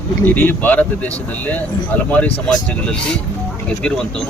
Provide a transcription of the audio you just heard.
ಇಡೀ ಭಾರತ ದೇಶದಲ್ಲೇ ಅಲಮಾರಿ ಸಮಾಜಗಳಲ್ಲಿ ಗೆದ್ದಿರುವಂಥವನು.